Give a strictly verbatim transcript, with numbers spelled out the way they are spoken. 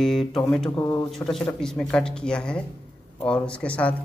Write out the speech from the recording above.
Tomato को छोटा छोटा पीस में कट किया है और उसके साथ।